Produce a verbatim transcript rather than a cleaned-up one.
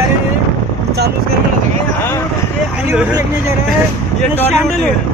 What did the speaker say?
चालूच कर. ये हॉलीवुड देखने जा रहे हैं. ये टॉलीवुड.